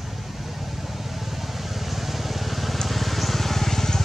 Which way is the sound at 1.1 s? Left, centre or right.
Centre.